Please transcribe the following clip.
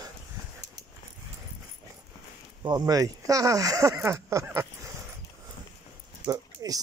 Like me. But it's